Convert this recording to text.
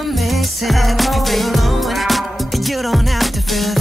Missing. If you feel alone, you don't have to feel.